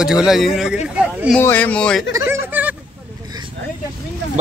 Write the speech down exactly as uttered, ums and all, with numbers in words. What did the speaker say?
झोला ये रह गया। मोए मोए।